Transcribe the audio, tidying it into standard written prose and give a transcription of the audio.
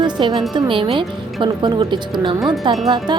7th మేమే కొనుక్కొని కుట్టించుకున్నాము. తర్వాత